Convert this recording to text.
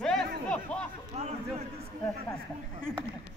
Esse eu faço. Fala, desculpa, desculpa.